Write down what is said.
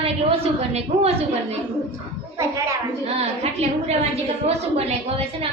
એટલે ઓછું કરી નાખ્યું. હું ઓછું કરી નાખ્યું? ઉપર ચડાવવાનું. હા, ખાટલે હુવડાવવાની જગ્યાએ ઓછું કરી નાખ્યું. હવે છે ને.